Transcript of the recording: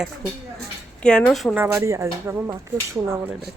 দেখো কেন সোনাবাড়ি আসবে, আমার মাকেও সোনা বলে ডাকে।